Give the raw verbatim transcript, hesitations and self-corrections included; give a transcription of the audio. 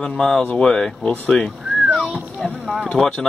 Miles away. We'll see. Get to watch a